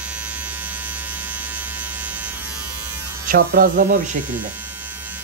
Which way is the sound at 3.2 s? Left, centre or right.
Right.